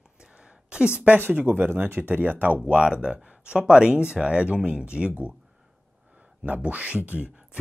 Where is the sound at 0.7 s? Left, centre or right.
Right.